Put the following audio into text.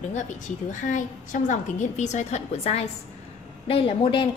Đứng ở vị trí thứ hai trong dòng kính hiển vi soi thuận của Zeiss. Đây là model.